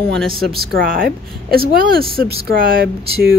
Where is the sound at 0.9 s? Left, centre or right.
Right.